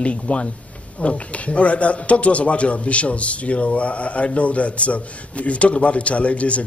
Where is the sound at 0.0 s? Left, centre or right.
Left.